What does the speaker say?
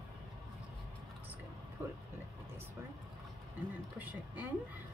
Just going to pull it this way and then push it in.